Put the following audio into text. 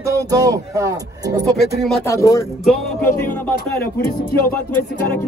Dom, dom. Ah, eu sou Pedrinho Matador. Dom é o que eu tenho na batalha, por isso que eu bato esse cara aqui.